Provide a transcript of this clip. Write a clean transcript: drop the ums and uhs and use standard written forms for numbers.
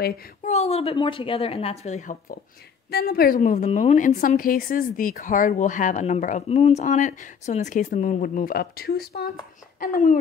We're all a little bit more together, and that's really helpful. Then the players will move the moon. In some cases, the card will have a number of moons on it. So in this case, the moon would move up 2 spots, and then we would